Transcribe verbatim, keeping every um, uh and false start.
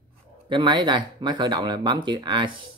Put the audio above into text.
Cái máy đây, máy khởi động là bấm chữ A.